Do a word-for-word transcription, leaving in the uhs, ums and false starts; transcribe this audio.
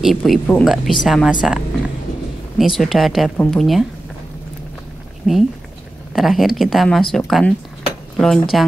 Ibu-ibu nggak bisa masak. Ini sudah ada bumbunya. Ini terakhir kita masukkan loncang.